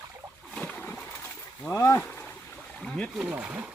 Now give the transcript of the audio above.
โอ้ย เม็ดอยู่เหรอ